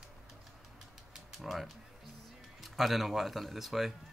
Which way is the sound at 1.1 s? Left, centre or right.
Centre.